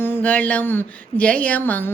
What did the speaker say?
మంగళం జయ.